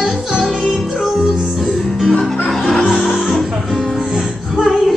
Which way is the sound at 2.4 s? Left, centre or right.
Centre.